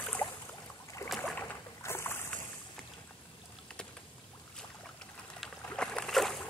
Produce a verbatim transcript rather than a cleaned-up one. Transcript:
(no speech)